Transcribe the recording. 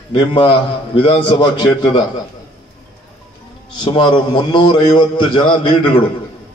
ನಿಮ್ಮ ವಿಧಾನಸಭಾ ಕ್ಷೇತ್ರದ ಸುಮಾರು 350 ಜನ ಲೀಡರ್ಗಳು.